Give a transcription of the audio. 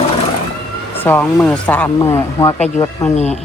สองมื้อสามมื้อ หัวกะหยุดมื้อนี้